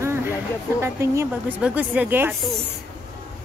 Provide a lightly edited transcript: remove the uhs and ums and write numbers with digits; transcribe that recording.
Sepatunya bagus-bagus ya guys.